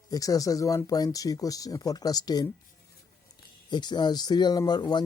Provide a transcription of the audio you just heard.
Exercise 1.3 question for class 10, serial number 1.